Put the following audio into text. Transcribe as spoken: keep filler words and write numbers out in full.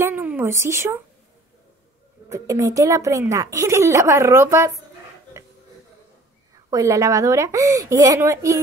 En un bolsillo, mete la prenda en el lavarropas o en la lavadora y, de y